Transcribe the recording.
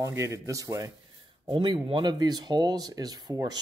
Elongated this way. Only one of these holes is for